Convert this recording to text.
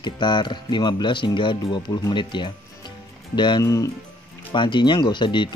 Sekitar 15 hingga 20 menit ya. Dan pancinya nggak usah.